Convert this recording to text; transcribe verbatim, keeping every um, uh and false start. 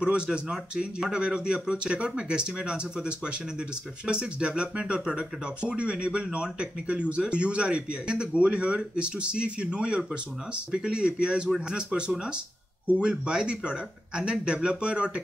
Approach does not change. You're not aware of the approach, check out my guesstimate answer for this question in the description. Number six, development or product adoption. How do you enable non-technical users to use our A P I? And the goal here is to see if you know your personas. Typically, A P Is would have business personas who will buy the product, and then developer or tech